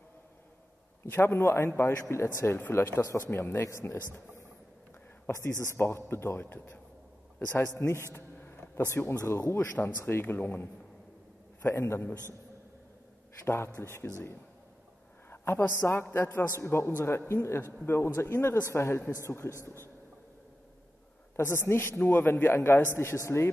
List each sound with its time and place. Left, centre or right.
1.0 s a man's voice: left
5.3 s a man's voice: left
9.2 s speech: left
9.7 s a man's voice: left
13.7 s a man's voice: left
15.2 s a man's voice: left
21.4 s a man's voice: left